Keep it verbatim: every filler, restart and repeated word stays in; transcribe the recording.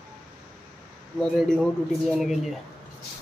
मैं रेडी हूँ ड्यूटी पे जाने के लिए।